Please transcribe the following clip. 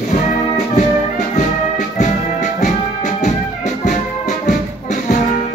(no speech)